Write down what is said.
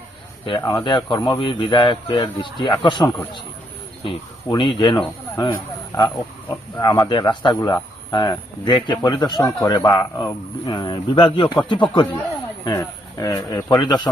আমাদের কর্মবীর বিধায়কের দৃষ্টি আকর্ষণ করছি, উনি যেন, হ্যাঁ, আমাদের রাস্তাগুলা, হ্যাঁ, দেখে পরিদর্শন করে বা বিভাগীয় কর্তৃপক্ষ দিয়ে, হ্যাঁ, পরিদর্শন।